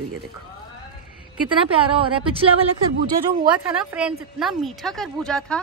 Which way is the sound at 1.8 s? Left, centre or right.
Centre.